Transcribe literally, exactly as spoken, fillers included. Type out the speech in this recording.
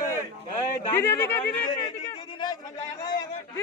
দিদি এদিকে, দিদি এদিকে।